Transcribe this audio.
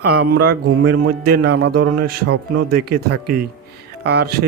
আমরা ঘুমের মধ্যে নানা ধরনের স্বপ্ন দেখে থাকি, আর সেই।